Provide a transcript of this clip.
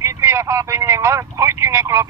کیتی، اساں تے ایویں خوش تھیندے کھڑوتے۔